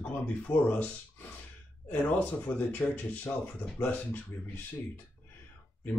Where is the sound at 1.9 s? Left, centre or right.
Left.